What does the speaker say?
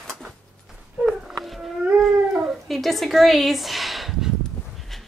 He disagrees.